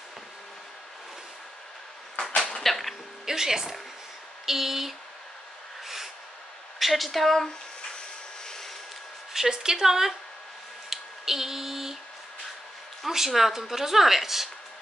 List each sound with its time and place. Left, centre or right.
2.1 s arrow: centre
2.6 s cough: centre
3.3 s speech: centre
6.8 s a sound: centre
7.1 s speech: centre
8.5 s vehicle: centre
9.3 s speech: centre
10.9 s a sound: centre
13.1 s speech: centre